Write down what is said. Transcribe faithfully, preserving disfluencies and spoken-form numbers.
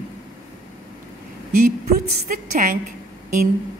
He puts the tank in.